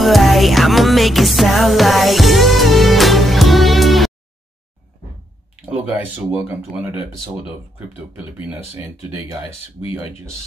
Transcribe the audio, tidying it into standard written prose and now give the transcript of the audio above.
Right, I'ma make it sound like. Hello guys, so welcome to another episode of Crypto Pilipinas, and today guys, we are just